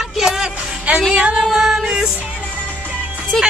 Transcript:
And the other one is.